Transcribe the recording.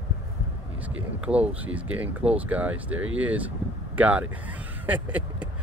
He's getting close. He's getting close, guys. There he is. Got it.